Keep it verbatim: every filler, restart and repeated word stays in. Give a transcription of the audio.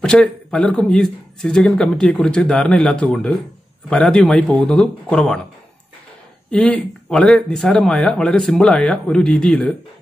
പക്ഷേ പലർക്കും ഈ സിജഗൻ കമ്മിറ്റിയെക്കുറിച്ച് ധാരണയില്ലാത്തതുകൊണ്ട് പരാതിയുമായി പോകുന്നതും കുറവാണ്. ഈ വളരെ നിസാരമായ, വളരെ സിമ്പിളായ ഒരു രീതിയിൽ.